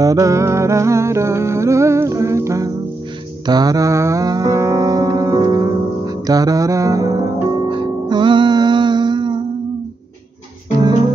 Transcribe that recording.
Da da da da da da da da da.